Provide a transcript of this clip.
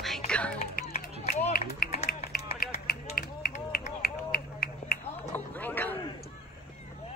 My God. Oh my God.